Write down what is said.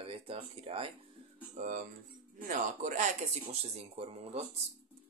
Felvétel király. Na, akkor elkezdjük most az inkor módot.